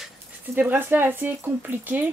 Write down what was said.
C'était des bracelets assez compliqués.